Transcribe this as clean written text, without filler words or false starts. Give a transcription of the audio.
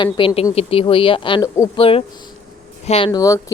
اینڈ پینٹنگ کیتی ہوئی آ اینڈ اپر ہینڈ ورک۔